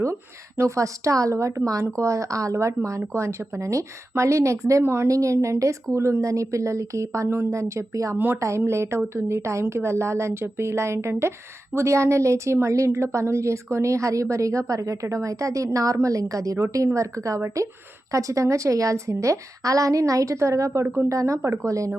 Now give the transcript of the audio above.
నువ్వు ఫస్ట్ ఆ అలవాటు మానుకో, ఆ అలవాటు మానుకో అని చెప్పనని. మళ్ళీ next day morning ఏంటంటే స్కూల్ ఉందని, పిల్లలకి పని ఉందని చెప్పి, అమ్మో టైం లేట్ అవుతుంది, టైంకి వెళ్ళాలని చెప్పి ఇలా ఏంటంటే ఉదయాన్నే లేచి మళ్ళీ ఇంట్లో పనులు చేసుకొని హరీబరీగా పరిగెట్టడం అయితే అది నార్మల్, ఇంకా అది రొటీన్ వర్క్ కాబట్టి ఖచ్చితంగా చేయాల్సిందే. అలా అని నైట్ త్వరగా పడుకుంటానా? పడుకోలేను.